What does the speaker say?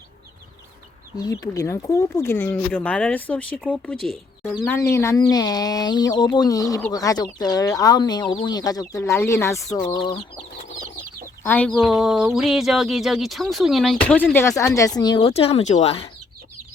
이쁘기는 고쁘기는 이루 말할 수 없이 고쁘지. 난리 났네. 이 오봉이 이부가 가족들 9명 오봉이 가족들 난리 났어. 아이고 우리 저기 청순이는 젖은 데 가서 앉아있으니 어쩌하면 좋아.